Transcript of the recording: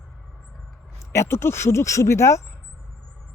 এতটুকু সুযোগ সুবিধা।